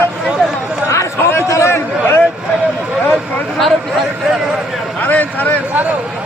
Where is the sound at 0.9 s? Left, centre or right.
Left.